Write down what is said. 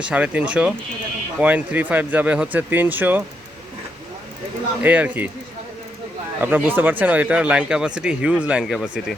350, 0.35 যাবে হচ্ছে 300, এই আর কি। আপনারা বুঝতে পারছেন এটার line capacity, huge line capacity.